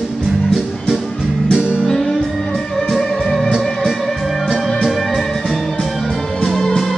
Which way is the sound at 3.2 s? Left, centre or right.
Centre.